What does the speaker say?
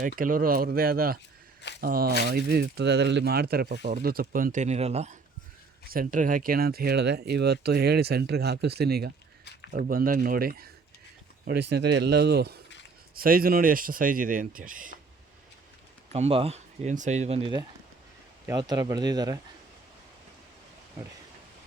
ಕೆಲವರು ಅವ್ರದ್ದೇ ಆದ ಇದು ಇರ್ತದೆ, ಅದರಲ್ಲಿ ಮಾಡ್ತಾರೆ. ಪಾಪ ಅವ್ರದ್ದು ತಪ್ಪು ಅಂತೇನಿರಲ್ಲ. ಸೆಂಟ್ರಿಗೆ ಹಾಕಿ ಅಣ್ಣ ಅಂತ ಹೇಳಿದೆ. ಇವತ್ತು ಹೇಳಿ ಸೆಂಟ್ರಿಗೆ ಹಾಕಿಸ್ತೀನಿ ಈಗ ಅವ್ರು ಬಂದಾಗ. ನೋಡಿ ನೋಡಿ ಸ್ನೇಹಿತರೆ, ಎಲ್ಲವೂ ಸೈಜ್ ನೋಡಿ ಎಷ್ಟು ಸೈಜ್ ಇದೆ ಅಂತೇಳಿ. ಕಂಬ ಏನು ಸೈಜ್ ಬಂದಿದೆ, ಯಾವ ಥರ ಬೆಳೆದಿದ್ದಾರೆ ನೋಡಿ.